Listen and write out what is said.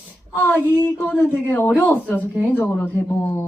아, 이거는 되게 어려웠어요. 저 개인적으로 대본.